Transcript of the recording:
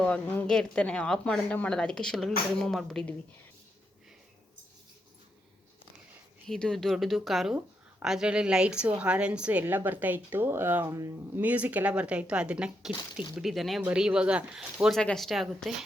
ಹಂಗೆ ಇರ್ತಾನೆ, ಆಫ್ ಮಾಡಂದ್ರೆ ಮಾಡಲ್ಲ. ಅದಕ್ಕೆ ಶೆಲ್ಗಳು ರಿಮೂವ್ ಮಾಡಿಬಿಟ್ಟಿದ್ವಿ. ಇದು ದೊಡ್ಡದು ಕಾರು. ಅದರಲ್ಲಿ ಲೈಟ್ಸು, ಹಾರನ್ಸು ಎಲ್ಲ ಬರ್ತಾಯಿತ್ತು, ಮ್ಯೂಸಿಕ್ ಎಲ್ಲ ಬರ್ತಾಯಿತ್ತು. ಅದನ್ನು ಕಿತ್ತು ತೆಗ್ದ್ಬಿಟ್ಟಿದ್ದಾನೆ. ಬರೀ ಇವಾಗ ಓಡ್ಸೋಕೆ ಅಷ್ಟೇ ಆಗುತ್ತೆ.